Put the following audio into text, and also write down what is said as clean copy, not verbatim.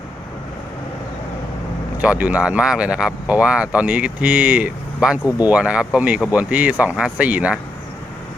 จอดอยู่นานมากเลยนะครับ เพราะว่าตอนนี้ที่บ้านคูบัวนะครับ ก็มีขบวนที่ 254 นะ